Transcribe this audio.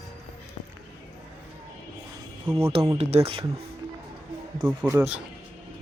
তো মোটামুটি দেখলেন দুপুরের।